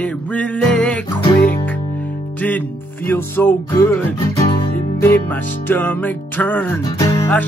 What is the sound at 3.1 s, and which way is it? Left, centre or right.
Music, centre.